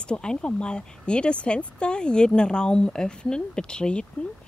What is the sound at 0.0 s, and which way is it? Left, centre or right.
Speech, centre.